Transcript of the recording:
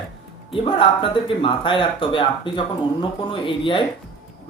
এবার আপনাদেরকে মাথায় রাখতে হবে, আপনি যখন অন্য কোনো এরিয়ায়